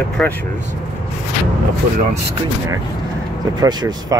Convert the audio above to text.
The pressures, I'll put it on screen there. The pressure is